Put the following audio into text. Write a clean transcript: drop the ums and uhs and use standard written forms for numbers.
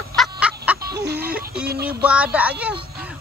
Ini badak, guys.